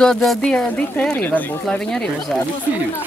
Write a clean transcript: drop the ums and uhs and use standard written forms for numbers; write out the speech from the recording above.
Dod Ditai arī varbūt, lai viņa arī uzēd.